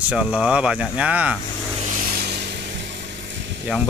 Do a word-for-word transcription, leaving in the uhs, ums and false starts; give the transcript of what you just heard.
Masya Allah banyaknya. Yang